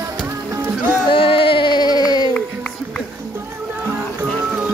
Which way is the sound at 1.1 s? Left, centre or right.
Left.